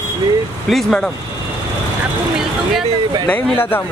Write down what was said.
Please madam. आपको मिल तो गया था। नहीं मिला था।